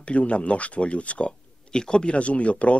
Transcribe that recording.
Na mnoštvo ljudsko. I ko bi razumio